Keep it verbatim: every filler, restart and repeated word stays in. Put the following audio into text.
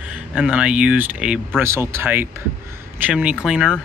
And then I used a bristle type chimney cleaner.